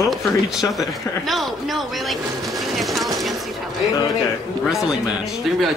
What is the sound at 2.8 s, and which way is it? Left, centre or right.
Vehicle, centre.